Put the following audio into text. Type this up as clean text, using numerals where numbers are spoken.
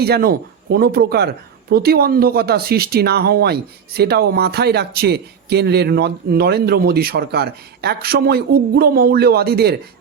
যেন কোনো প্রকার প্রতিবন্ধকতা সৃষ্টি না হওয়ায় সেটাও মাথায় রাখছে কেন্দ্রের নরেন্দ্র মোদী সরকার। একসময় উগ্র মৌলবাদীদের